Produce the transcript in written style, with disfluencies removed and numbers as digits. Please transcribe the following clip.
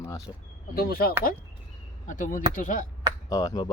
Aso. Ato mo sa kwan? Ato mo dito sa Oh, baba.